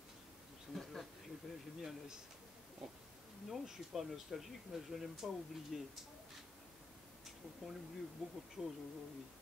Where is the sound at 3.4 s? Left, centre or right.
Centre.